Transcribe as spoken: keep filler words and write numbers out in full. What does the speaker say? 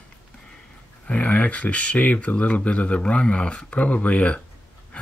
I, I actually shaved a little bit of the rung off, probably a